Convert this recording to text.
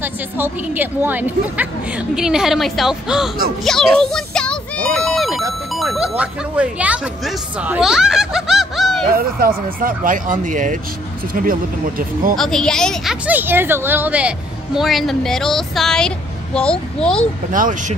Let's just hope he can get one. I'm getting ahead of myself. No, Yo, yes. 1,000! All right, I got the one. Walking away to this side. That other 1,000, it's not right on the edge, so it's going to be a little bit more difficult. Okay, yeah, it actually is a little bit more in the middle side. Whoa, whoa. But now it should